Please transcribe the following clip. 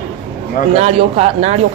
N'alyoka.